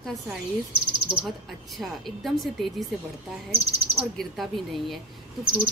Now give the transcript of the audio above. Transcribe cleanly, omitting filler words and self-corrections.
का साइज़ बहुत अच्छा एकदम से तेज़ी से बढ़ता है और गिरता भी नहीं है। तो फ्रूट।